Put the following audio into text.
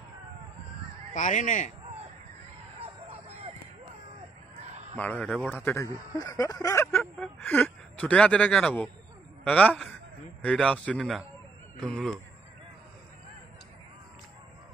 ପାରେନେ। ବାଳ, ଏଡ଼େ ବଡ଼ ହାତୀଟା କି? ଛୋଟିଆ ହାତୀଟା କେଣା ବୋ? କାକା? ଏଇଟା ଆସୁଛି ନା? ଟୁଙ୍ଗଲୁ।